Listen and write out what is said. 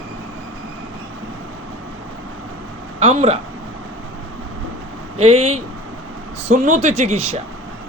আমরা এই সুন্নতি চিকিৎসা।